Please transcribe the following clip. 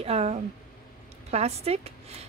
plastic.